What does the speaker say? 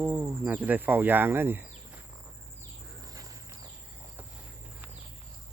น่าจะได้เฝ้ายางแล้วนี่